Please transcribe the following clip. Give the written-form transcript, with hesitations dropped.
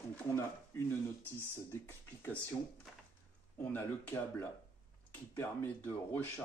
Donc on a une notice d'explication. On a le câble qui permet de recharger.